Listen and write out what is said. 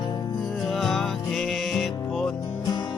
เหนือเหตุผล